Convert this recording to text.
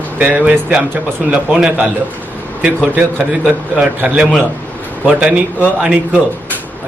त्यावेळेस ते आमच्यापासून लपवण्यात आलं. ते खोटे खरेदी खत ठरल्यामुळं कोर्टाने अ आणि क.